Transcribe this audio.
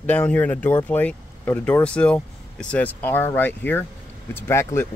Down here in the door plate or the door sill, it says R right here. It's backlit.